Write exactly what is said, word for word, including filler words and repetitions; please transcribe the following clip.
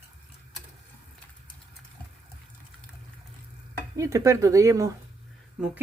І тепер додаємо муки.